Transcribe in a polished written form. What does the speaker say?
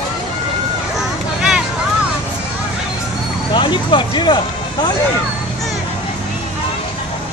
Talik var Cira. Talik.